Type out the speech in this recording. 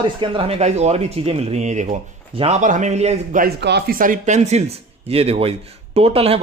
और इसके अंदर हमें गाइस और भी चीजें मिल रही हैं। ये देखो यहाँ पर हमें मिली है गाइस काफी सारी पेंसिल्स। ये देखो गाइस टोटल है।